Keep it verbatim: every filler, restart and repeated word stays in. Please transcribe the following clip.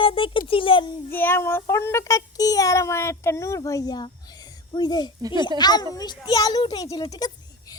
দেখেছিলেন যে আমার অন্য কাকি আর আমার একটা নূর ভাইয়া ওই যে এই আলু, মিষ্টি আলু উঠেছিল, ঠিক আছে।